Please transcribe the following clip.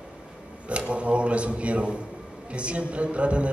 Pero por favor les sugiero que siempre traten de